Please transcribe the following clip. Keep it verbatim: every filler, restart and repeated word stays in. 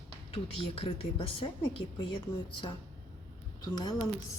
Тут є критий басейн, який поєднується тунелем з